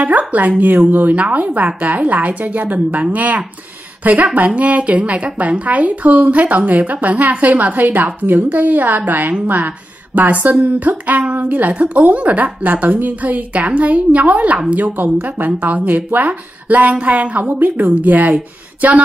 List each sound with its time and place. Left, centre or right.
0.3 s a woman's voice: right